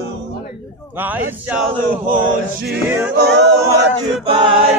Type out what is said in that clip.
Ngai sha lu ho ji o ha chu pai.